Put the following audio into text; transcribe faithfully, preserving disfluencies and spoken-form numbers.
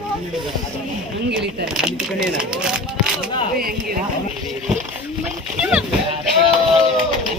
ಹಂಗೆ ಇಳಿತಾರೆ.